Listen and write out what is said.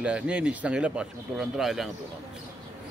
Nə edirsən elə başını dolandır, ailəni dolandır.